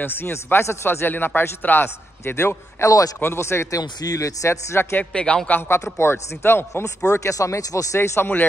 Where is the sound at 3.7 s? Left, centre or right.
Left.